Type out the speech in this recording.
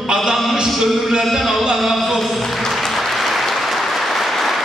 Adanmış ömürlerden Allah razı olsun.